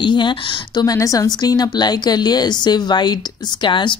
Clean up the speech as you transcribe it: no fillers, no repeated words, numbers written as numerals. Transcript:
है। तो मैंने सनस्क्रीन अप्लाई कर लिया, इससे वाइट स्कैच।